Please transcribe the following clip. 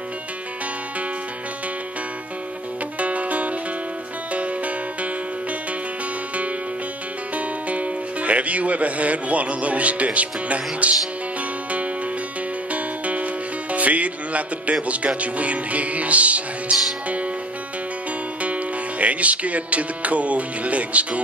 Have you ever had one of those desperate nights? Feeling like the devil's got you in his sights, and you're scared to the core and your legs go.